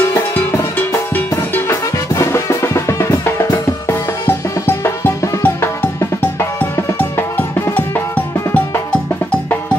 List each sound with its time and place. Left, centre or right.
1.7 s music: left